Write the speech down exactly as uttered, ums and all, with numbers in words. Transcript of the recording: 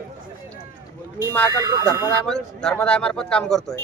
मी Mahakal group धर्मदाय धर्मदायमार्फत काम करतोय.